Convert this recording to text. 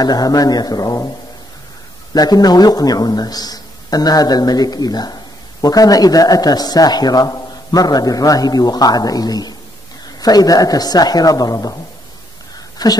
على هامان يا فرعون، لكنه يقنع الناس أن هذا الملك إله. وكان إذا أتى الساحر مر بالراهب وقعد إليه، فإذا أتى الساحر ضربه.